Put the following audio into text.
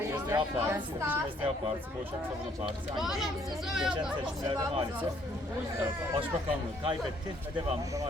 SDA Partisi, SDA Partisi, Boşnak Savunma Partisi aynı değil. Geçen seçimlerde maalesef Başbakanlığı kaybetti ve devamında.